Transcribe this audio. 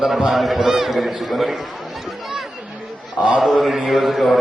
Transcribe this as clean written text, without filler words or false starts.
సందర్భాన్ని పురస్కరించుకుని ఆదోని నియోజకవర్గ.